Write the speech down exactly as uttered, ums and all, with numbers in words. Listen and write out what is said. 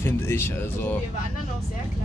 Finde ich, also. Wir waren dann auch sehr